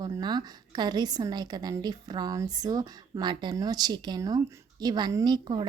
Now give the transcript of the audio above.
ఉన్న కర్రీస్ ఉన్నాయి కదండి, prawns, mutton, chicken, ఇవన్నీ కూడా.